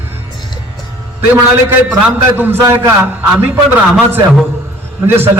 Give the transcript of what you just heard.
ते म्हणाले, काय राम काय तुमचा आहे का? आम्ही पण रामाचे आहोत. म्हणजे.